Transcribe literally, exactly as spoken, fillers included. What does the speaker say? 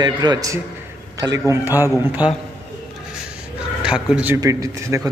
ଟାଇପ୍ର ଅଛି, ଖାଲି ଗୁମ୍ଫା ଗୁମ୍ଫା। ଠାକୁରଜୀ ପିଣ୍ଡି ଦେଖ।